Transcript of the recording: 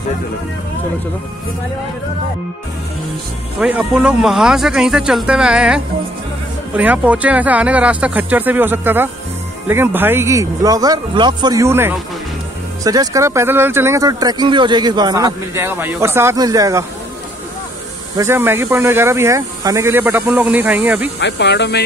चलो चलो भाई, अपन लोग वहां से कहीं से चलते हुए आए हैं और यहाँ पहुंचे हैं। वैसे आने का रास्ता खच्चर से भी हो सकता था, लेकिन भाई की vlogger vlog for you ने सजेस्ट करा पैदल वैदल चलेंगे, थोड़ी ट्रैकिंग भी हो जाएगी इस बहाने ना, मिल जाएगा भाइयों और साथ मिल जाएगा। वैसे हम मैगी पॉइंट वगैरह भी है खाने के लिए, बट अपन लोग नहीं खाएंगे अभी। भाई पहाड़ों में।